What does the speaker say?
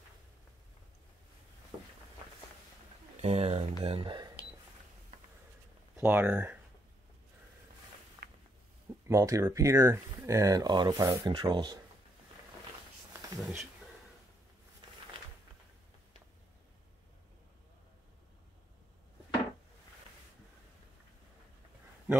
And then plotter, multi-repeater, and autopilot controls. No